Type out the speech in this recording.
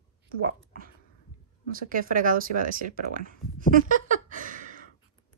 Wow. No sé qué fregados iba a decir, pero bueno.